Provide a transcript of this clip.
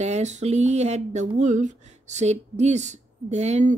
Scarcely had the wolf said this than